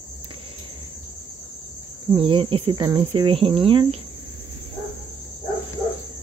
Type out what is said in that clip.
Miren, este también se ve genial.